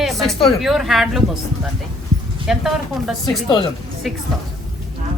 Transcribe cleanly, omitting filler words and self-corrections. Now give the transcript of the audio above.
6,000. Pure handloom వస్తుందండి. ఎంతవరకు ఉండొచ్చు? 6,000. 6,000.